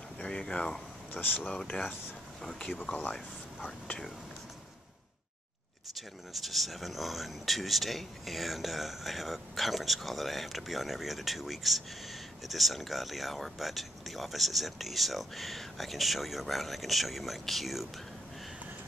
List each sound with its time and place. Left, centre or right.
0.2 s speech: centre
1.1 s speech: left
5.9 s speech: centre